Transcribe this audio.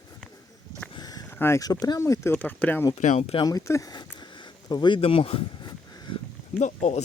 А якщо прямо йти, отак прямо, прямо, прямо йти, то вийдемо до озера.